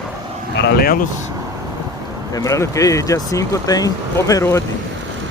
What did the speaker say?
Paralelos. Lembrando que dia 5 tem Pomerode.